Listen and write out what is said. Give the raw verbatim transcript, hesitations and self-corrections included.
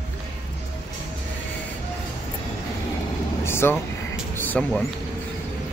I saw someone.